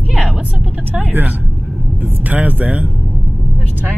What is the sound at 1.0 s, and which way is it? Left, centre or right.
Speech, right.